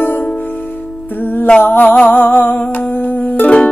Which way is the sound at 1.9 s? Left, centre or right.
Left.